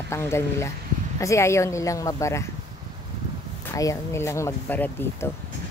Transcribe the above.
Tanggal nila. Kasi ayaw nilang mabara. Ayaw nilang magbara dito.